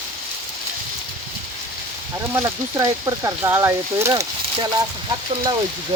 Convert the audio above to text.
अरे मला दुसरा एक प्रकारचा आळा येतोय र, त्याला असं हात पण लावायची.